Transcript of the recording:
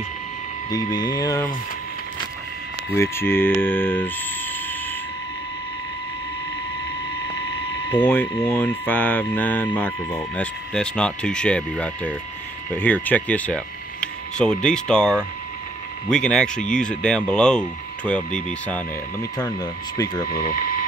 dBm, which is 0.159 microvolt. And that's not too shabby right there. But here, check this out. So with D-Star, we can actually use it down below 12 dB SINAD. Let me turn the speaker up a little.